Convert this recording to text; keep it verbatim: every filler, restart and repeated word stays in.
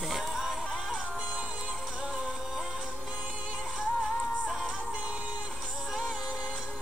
It.